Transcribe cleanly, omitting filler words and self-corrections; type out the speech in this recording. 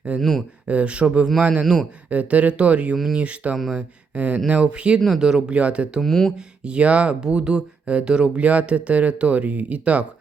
Ну, щоб в мене, ну, територію мені ж там необхідно доробляти, тому я буду доробляти територію. І так.